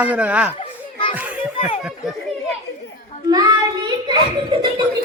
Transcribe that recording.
हसू नका, हा. माऊली.